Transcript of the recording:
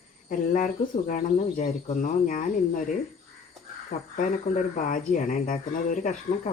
എല്ലാവർക്കും സുഖമാണെന്ന് വിചാരിക്കുന്നു. ഞാൻ ഇന്നൊരു കപ്പേനെ കൊണ്ടൊരു ബാജിയാണ് ഉണ്ടാക്കുന്നത്. ഒരു കഷ്ണം.